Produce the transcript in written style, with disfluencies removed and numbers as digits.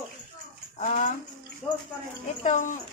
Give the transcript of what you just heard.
Ah, itong.